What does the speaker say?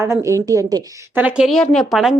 కారణం ఏంటి అంటే తన కెరియర్నే పణంగా.